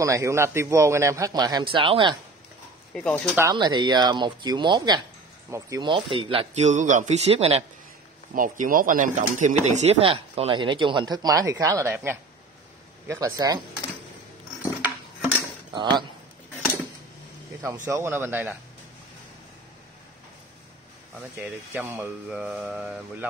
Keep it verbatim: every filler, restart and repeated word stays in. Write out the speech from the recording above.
Con này hiệu Nativo anh em, hát em hai mươi sáu ha. Cái con số tám này thì một triệu mốt nha. một triệu mốt thì là chưa có gồm phí ship nha anh em. một triệu mốt anh em cộng thêm cái tiền ship ha. Con này thì nói chung hình thức máy thì khá là đẹp nha, rất là sáng. Đó, cái thông số của nó bên đây nè. Nó chạy được một trăm mười lăm.